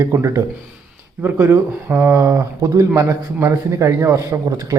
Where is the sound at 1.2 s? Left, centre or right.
Right.